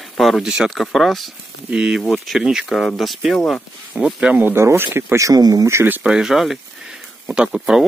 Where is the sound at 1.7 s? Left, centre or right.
Centre.